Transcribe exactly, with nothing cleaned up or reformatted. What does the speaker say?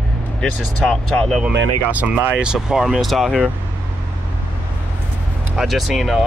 This is top, top level, man. They got some nice apartments out here. I just seen a